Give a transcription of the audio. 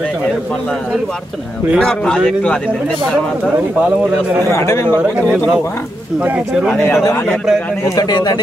Project అది నిండిన తర్వాత పాలమూరు రంగారెడ్డి ఒకటి ఏంటంటే.